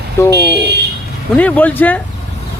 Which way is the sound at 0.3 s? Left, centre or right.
Right.